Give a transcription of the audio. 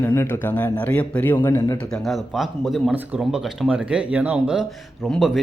நின்றுட்டு இருக்காங்க. நிறைய பெரியவங்க நின்றுட்டு இருக்காங்க. அதை பார்க்கும்போது மனசுக்கு ரொம்ப கஷ்டமாக இருக்குது. ஏன்னா அவங்க ரொம்ப.